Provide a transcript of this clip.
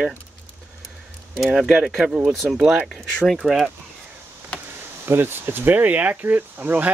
And I've got it covered with some black shrink wrap, but it's very accurate. I'm real happy.